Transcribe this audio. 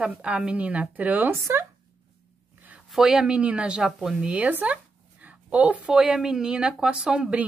A menina trança? Foi a menina japonesa? Ou foi a menina com a sombrinha?